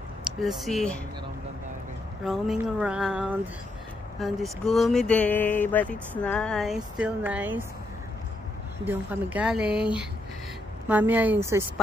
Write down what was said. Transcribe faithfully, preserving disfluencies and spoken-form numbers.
We'll see. Roaming around on this gloomy day, but it's nice, still nice. Doon kami galing. Mamaya yung sa spa.